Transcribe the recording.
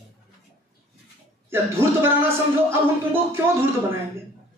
या धूर्त बनाना समझो। अब हम तुमको क्यों धूर्त बनाएंगे?